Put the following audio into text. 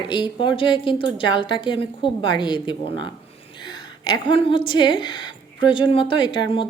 এই পর্যায়ে কিন্তু জালটাকে আমি খুব বাড়িয়ে দেব না। এখন হচ্ছে প্রয়োজন মতো এটার মধ্যে।